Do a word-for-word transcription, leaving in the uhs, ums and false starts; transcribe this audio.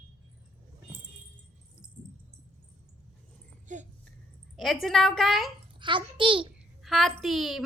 याचं नाव काय? हाती. हाती.